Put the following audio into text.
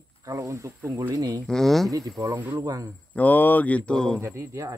Kalau untuk tunggul ini, ini dibolong dulu, Bang. Oh, gitu. Dibolong, jadi dia.